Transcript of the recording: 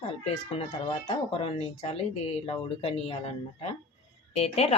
కలిపేసుకున్న తర్వాత ఒక 2 నిమిషాలు ఇది ఇలా ఉడకనియాలన్నమాట. అయితే.